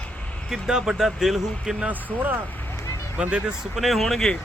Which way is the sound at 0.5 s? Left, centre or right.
Centre.